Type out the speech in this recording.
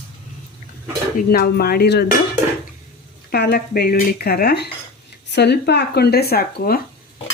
ಈಗ ನಾವು ಮಾಡಿರೋದು ಪಾಲಕ್ ಬೆಳ್ಳುಳ್ಳಿ ಖಾರ. ಸ್ವಲ್ಪ ಹಾಕ್ಕೊಂಡ್ರೆ ಸಾಕು.